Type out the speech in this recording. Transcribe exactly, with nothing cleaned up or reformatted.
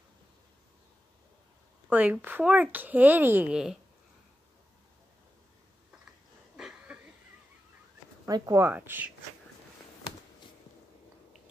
Like, poor kitty. Like, watch.